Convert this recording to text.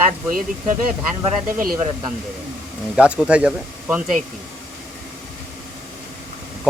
গাছ বইয়ে দিতে হবে, ভ্যান ভাড়া দেবে, লেবারের দাম দেবে। গাছ কোথায় যাবে? পঞ্চায়েতি।